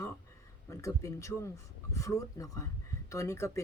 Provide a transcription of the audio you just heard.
มันก็เป็นช่วงฟรุตเนาะค่ะ ตอนนี้ก็เป็น